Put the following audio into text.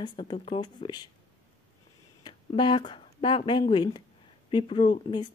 Of the goldfish. Back, back, Penguin, reproved Miss.